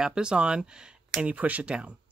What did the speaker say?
Cap is on and you push it down.